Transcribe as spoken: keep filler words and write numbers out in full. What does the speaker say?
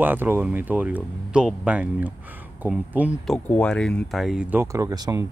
Cuatro dormitorios, dos baños, con punto cuarenta y dos creo que son.